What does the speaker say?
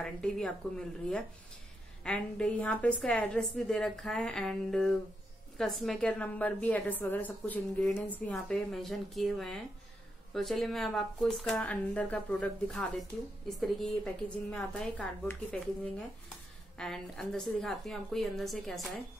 Guarantee भी आपको मिल रही है। एंड यहाँ पे इसका एड्रेस भी दे रखा है and customer care number भी, एड्रेस वगैरह सब कुछ, इंग्रेडिएंट्स भी यहाँ पे मेंशन किए हुए हैं। तो चलिए मैं अब आपको इसका अंदर का प्रोडक्ट दिखा देती हूँ। इस तरीके ये पैकेजिंग में आता है, कार्डबोर्ड की पैकेजिंग है। एंड अंदर से दिखाती हूँ आपको ये अंदर से कैसा है।